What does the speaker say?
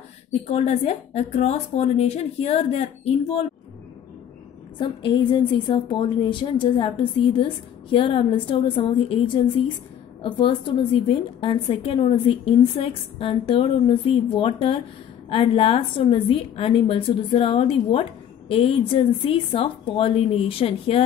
We called as a cross pollination. Here they are involved some agencies of pollination. Just have to see this. Here I am listed out some of the agencies. First one is the wind, and second one is the insects, and third one is the water, and last one is the animal. So these are all the what? Agencies of pollination. Here.